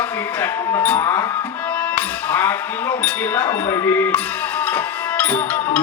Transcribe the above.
มีแต่ปัญหา หากินเหล้ากินเหล้าไม่ดี